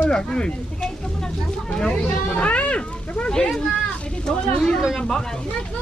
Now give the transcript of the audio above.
Ah!